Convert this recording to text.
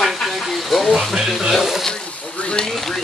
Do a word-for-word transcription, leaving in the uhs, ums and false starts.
One minute left. Green.